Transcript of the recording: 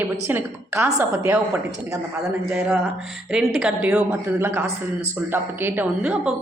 போச்சு. எனக்கு காசு அப்போ தேவைப்பட்டுச்சு. எனக்கு அந்த 15,000 ரெண்ட்டு கட்டையோ மற்றதுக்கெலாம் காசு இல்லைன்னு சொல்லிட்டு அப்போ கேட்டேன் வந்து அப்போ.